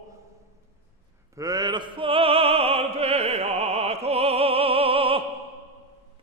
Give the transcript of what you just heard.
Per far beato.